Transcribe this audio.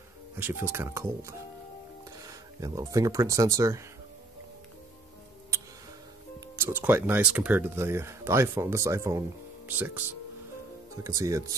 Actually feels kind of cold. And a little fingerprint sensor. So it's quite nice compared to the iPhone. This iPhone 6. So you can see it's